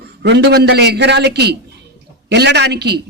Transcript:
200 ఎకరాలకి వెళ్ళడానికి.